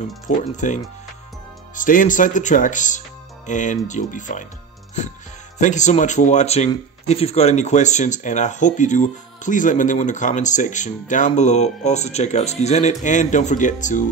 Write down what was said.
Important thing, stay inside the tracks and you'll be fine. Thank you so much for watching. If you've got any questions, and I hope you do, please let me know in the comments section down below. Also check out Skizenit and don't forget to